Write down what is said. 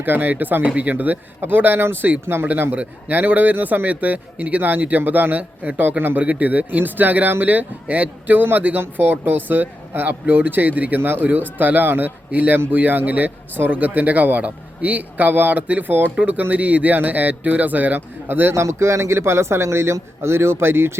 എടുക്കാനായിട്ട് സമീപിക്കേണ്ടത്. അപ്പോൾ ഇവിടെ അനൗൺസ് ചെയ്യും നമ്മുടെ നമ്പർ. ഞാനിവിടെ വരുന്ന സമയത്ത് എനിക്ക് 450 ടോക്കൺ നമ്പർ കിട്ടിയത്. ഇൻസ്റ്റാഗ്രാമിൽ ഏറ്റവും അധികം ഫോട്ടോസ് അപ്ലോഡ് ചെയ്തിരിക്കുന്ന ഒരു സ്ഥലമാണ് ഈ ലെമ്പുയാങ്ങിലെ സ്വർഗത്തിന്റെ കവാടം. ഈ കവാടത്തിൽ ഫോട്ടോ എടുക്കുന്ന രീതിയാണ് ഏറ്റവും രസകരം. അത് നമുക്ക് വേണമെങ്കിൽ പല സ്ഥലങ്ങളിലും അതൊരു പരീക്ഷ.